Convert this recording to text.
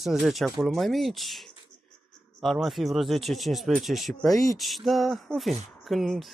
Sunt 10 acolo mai mici, ar mai fi vreo 10-15 și pe aici, dar în fine, când